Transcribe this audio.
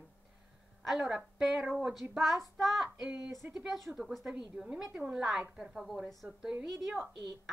Allora, per oggi basta, e se ti è piaciuto questo video mi metti un like per favore sotto il video e